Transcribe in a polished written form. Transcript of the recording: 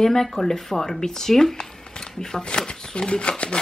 Con le forbici vi faccio subito.